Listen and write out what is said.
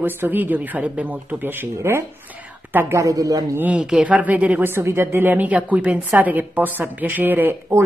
Questo video vi farebbe molto piacere, taggare delle amiche, far vedere questo video a delle amiche a cui pensate che possa piacere o